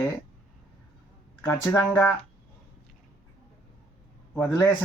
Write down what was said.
ఖచ్చితంగా వదిలేసి.